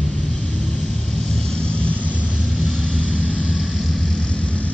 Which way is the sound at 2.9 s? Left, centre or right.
Left.